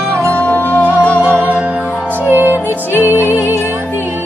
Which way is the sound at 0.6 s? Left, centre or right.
Left.